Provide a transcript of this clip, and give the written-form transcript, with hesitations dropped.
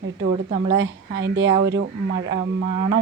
ഇട്ട് കൊടുത്ത് നമ്മളെ അതിന്റെ ആ ഒരു മണം.